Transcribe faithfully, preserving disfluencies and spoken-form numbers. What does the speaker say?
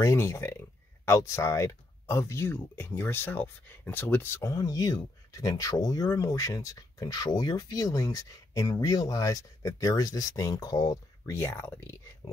Anything outside of you and yourself. And so it's on you to control your emotions, control your feelings, and realize that there is this thing called reality.